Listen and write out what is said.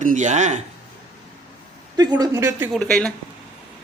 இருந்தியா? தூக்கி விடு, முடிய தூக்கி விடு கையில்.